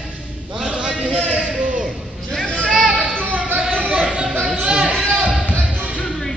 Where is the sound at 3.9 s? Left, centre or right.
Right.